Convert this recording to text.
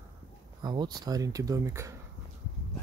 А вот старенький домик.